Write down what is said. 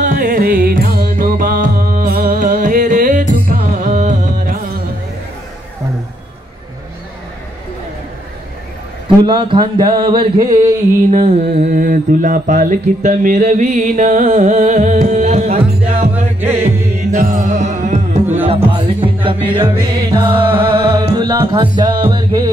रे ज्ञानोबा रे तुकाराम. तुला खांद्यावर घेईन, तुला पालखीत मिरवीन. खांद्यावर घेईन, तुला पालखीत मिरवीन. तुला खांद्यावर.